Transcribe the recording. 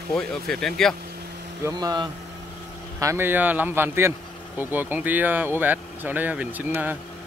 Khối ở phía trên kia ươm 25 vạn tiền của công ty OBS. Sau đây Vĩnh xin.